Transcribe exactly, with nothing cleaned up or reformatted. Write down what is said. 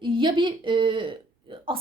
Ya bir e,